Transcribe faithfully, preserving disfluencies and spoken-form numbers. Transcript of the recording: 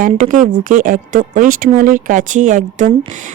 গ্যাংটকের বুকে একদম ওয়েস্ট মলের কাছেই একদম।